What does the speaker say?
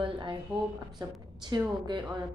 I hope आप सब अच्छे होंगे और।